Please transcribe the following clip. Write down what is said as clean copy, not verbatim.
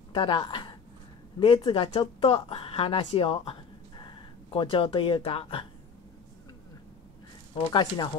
ただ、列がちょっと話を誇張というか、おかしな方。